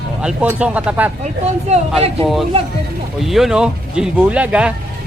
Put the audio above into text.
Oh, Alfonso ang katapat. Alfonso, kaya Alfonso. Bulag, pwede na. O yun oh, Gin Bulag ah.